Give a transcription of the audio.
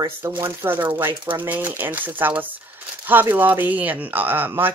It's the one further away from me, and since I was Hobby Lobby and my